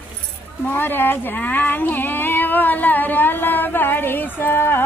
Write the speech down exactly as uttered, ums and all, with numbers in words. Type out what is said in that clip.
मोर जांघे ओलरल बाड़ी।